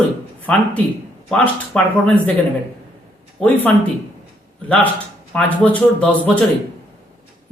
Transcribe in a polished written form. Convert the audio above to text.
ফান্ডটির past performance দেখে নেবেন। ওই ফান্ডটি লাস্ট 5 বছর 10 বছরে।